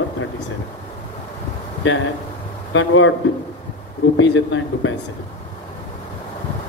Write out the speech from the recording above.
37 क्या है? Convert rupees इतना इंटू पैसे।